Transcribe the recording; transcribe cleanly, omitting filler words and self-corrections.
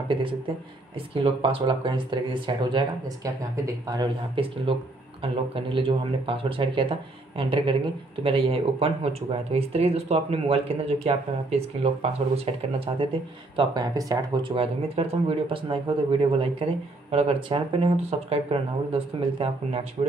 पे देख सकते हैं screen lock password आपका इस तरीके से सेट हो जाएगा, जैसे कि आप यहाँ पे देख पा रहे हो। और यहाँ पे screen lock unlock करने के लिए जो हमने पासवर्ड सेट किया था एंटर करेंगे तो मेरा यह ओपन हो चुका है। तो इस तरीके से दोस्तों अपने मोबाइल के अंदर जो कि आप यहाँ पे screen lock password को सेट करना चाहते थे तो आपका यहाँ पे सेट हो चुका है। तो उम्मीद करता हूँ वीडियो पसंद आई हो तो वीडियो को लाइक करें और अगर चैनल पर नहीं हो तो सब्सक्राइब करना ना भूलें। दोस्तों मिलते हैं आपको नेक्स्ट वीडियो।